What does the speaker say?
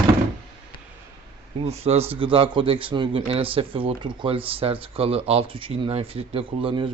Uluslararası Gıda Kodeksine uygun NSF ve Water Quality sertifikalı 6.3 inline filtre kullanıyoruz.